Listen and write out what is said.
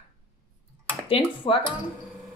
Den Vorgang